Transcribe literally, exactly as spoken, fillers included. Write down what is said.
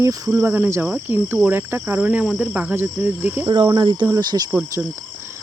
ফুল বাগানে যাওয়া, কিন্তু ওর একটা কারণে আমাদের বাঘাযতীনের দিকে রওনা দিতে হলো শেষ পর্যন্ত।